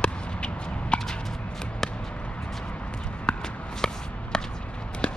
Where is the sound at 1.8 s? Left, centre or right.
Centre.